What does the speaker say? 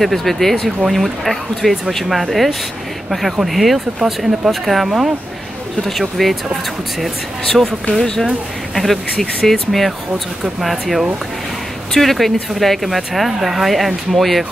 Tip is bij deze gewoon, je moet echt goed weten wat je maat is. Maar ga gewoon heel veel passen in de paskamer, zodat je ook weet of het goed zit. Zoveel keuze. En gelukkig zie ik steeds meer grotere cupmaten hier ook. Tuurlijk kun je het niet vergelijken met, hè, de high-end mooie.